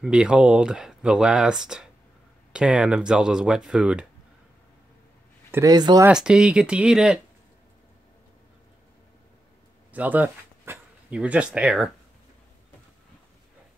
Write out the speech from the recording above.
Behold the last can of Zelda's wet food. Today's the last day you get to eat it. Zelda, you were just there.